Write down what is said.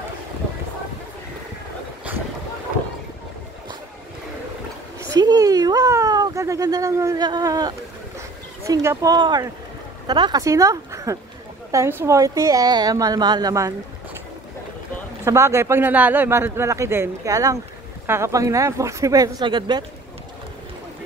See, wow! Ganda-ganda ng Singapore. Tara, casino. Times 40, eh, mahal-mahal naman. Sa bagay, pag nanalo, eh, malaki din. Kaya lang, kakapangina yan, 40 pesos agad bet.